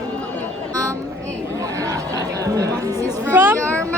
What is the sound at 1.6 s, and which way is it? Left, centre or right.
Chatter, centre.